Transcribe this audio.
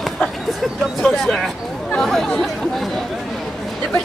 Cože?